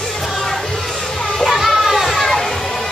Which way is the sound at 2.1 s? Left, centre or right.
Centre.